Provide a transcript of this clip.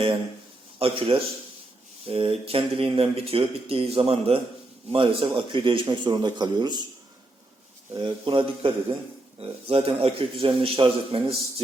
Aküler kendiliğinden bitiyor. Bittiği zaman da maalesef aküyü değişmek zorunda kalıyoruz. Buna dikkat edin. Zaten aküyü düzenli şarj etmeniz.